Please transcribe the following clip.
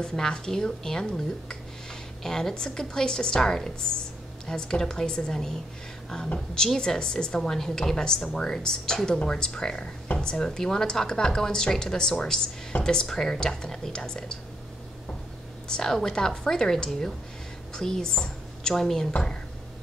Matthew and Luke, and it's a good place to start. It's as good a place as any. Jesus is the one who gave us the words to the Lord's Prayer. And so if you want to talk about going straight to the source, this prayer definitely does it. So without further ado, please join me in prayer.